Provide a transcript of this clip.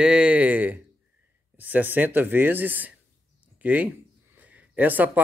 60 vezes, ok? Essa